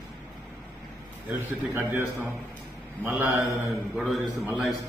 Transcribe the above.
Electricity cut చేస్తాం, మళ్ళా గొడవ చేస్తే మళ్ళా ఇస్తాం.